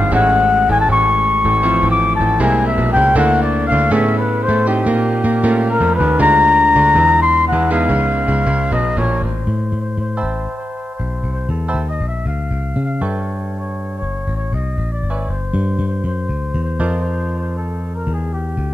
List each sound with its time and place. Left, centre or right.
0.0 s music: right
15.5 s music: right